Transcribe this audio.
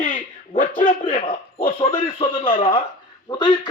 వచ్చిన ప్రేమ. ఓ సోదరి సోదరులారా, ఉదయ.